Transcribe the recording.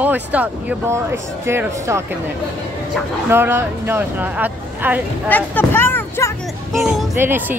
Ball is stuck. Your ball is straight up stuck in there. No, no, no, it's not. That's the power of chocolate, fools! They didn't see.